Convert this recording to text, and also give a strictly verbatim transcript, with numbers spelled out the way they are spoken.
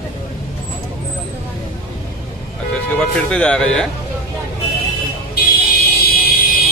अच्छा, इसके बाद फिर से जाएगा ये।